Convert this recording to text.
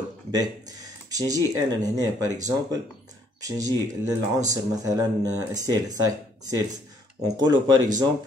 باهي، باش نجي أنا لهنا par exemple، باش نجي للعنصر مثلا الثالث، هاي الثالث، ونقولوا par exemple.